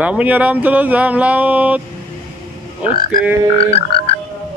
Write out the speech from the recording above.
Menyelam terus dalam laut. Oke.